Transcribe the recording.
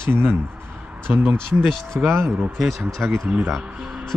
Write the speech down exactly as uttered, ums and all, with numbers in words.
수 있는 전동 침대 시트가 이렇게 장착이 됩니다.